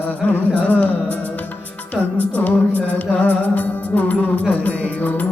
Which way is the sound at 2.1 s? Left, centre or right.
Left.